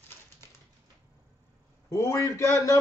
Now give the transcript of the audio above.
We've got number